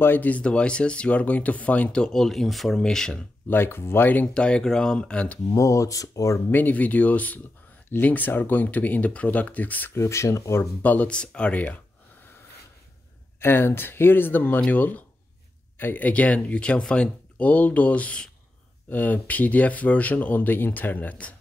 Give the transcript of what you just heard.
buy these devices, you are going to find the all information like wiring diagram and modes or many videos. Links are going to be in the product description or bullets area. And here is the manual. Again, you can find all those PDF version on the internet.